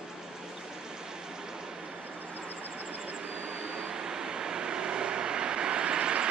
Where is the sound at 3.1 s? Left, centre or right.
Right.